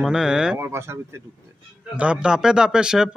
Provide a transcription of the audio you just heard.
মানে আমার বাসার ভিতরে ঢুকতে। ধাপে ধাপে সে।